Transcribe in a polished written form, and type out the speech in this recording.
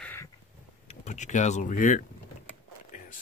Put you guys over here.